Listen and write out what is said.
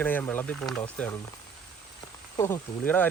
ഞാൻ വെള്ളത്തിൽ പോകേണ്ട അവസ്ഥയാണല്ലോ. ഓ, തുണിയുടെ കാര്യം.